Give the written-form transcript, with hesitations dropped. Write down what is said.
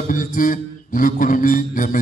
De l'économie des médias.